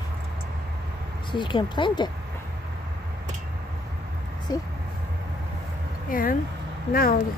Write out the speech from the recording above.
So you can plant it. See? And now you